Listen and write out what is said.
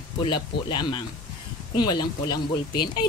Pula po lamang. Kung walang pulang ballpen ay